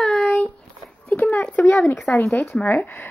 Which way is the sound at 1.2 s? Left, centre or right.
Left.